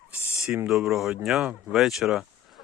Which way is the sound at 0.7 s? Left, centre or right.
Centre.